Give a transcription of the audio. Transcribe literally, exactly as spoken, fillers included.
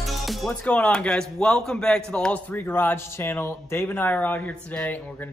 What's going on, guys? Welcome back to the Alls three Garage channel. Dave and I are out here today and we're gonna